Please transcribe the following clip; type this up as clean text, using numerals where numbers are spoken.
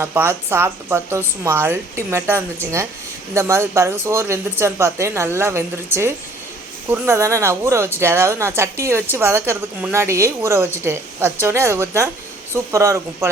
பார்த்து சாப்பிட்டு பார்த்தோம், சும்மா அல்டிமேட்டாக இருந்துச்சுங்க. இந்த மாதிரி பாருங்கள், சோறு வெந்துருச்சான்னு பார்த்தேன், நல்லா வெந்துருச்சு. குருணை தானே நான் ஊற வச்சுட்டேன். அதாவது நான் சட்டியை வச்சு வதக்கிறதுக்கு முன்னாடியே ஊற வச்சுட்டேன். வச்சோடனே அது தான் சூப்பராக இருக்கும்.